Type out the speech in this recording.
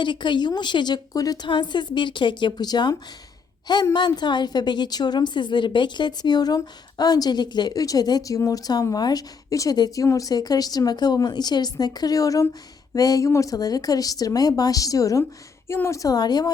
Harika yumuşacık glutensiz bir kek yapacağım. Hemen tarife geçiyorum. Sizleri bekletmiyorum. Öncelikle 3 adet yumurtam var. 3 adet yumurtayı karıştırma kabımın içerisine kırıyorum ve yumurtaları karıştırmaya başlıyorum. Yumurtalar yavaş